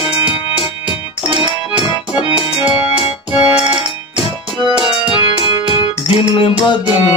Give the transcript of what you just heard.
दिन ब दिन।